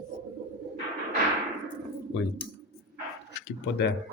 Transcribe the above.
Ой, трошки поде.